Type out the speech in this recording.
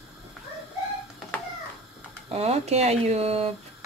Okay, Ayub.